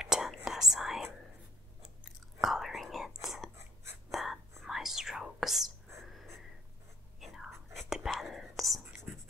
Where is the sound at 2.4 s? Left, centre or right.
Centre.